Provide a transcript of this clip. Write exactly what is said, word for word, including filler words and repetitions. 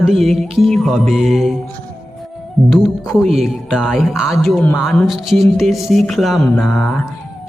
দিয়ে কি হবে? দুঃখ একটাই, আজও মানুষ চিনতে শিখলাম না।